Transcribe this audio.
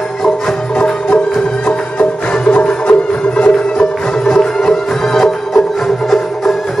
(no speech)